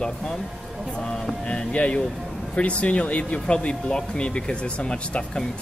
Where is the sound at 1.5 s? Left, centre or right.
Left.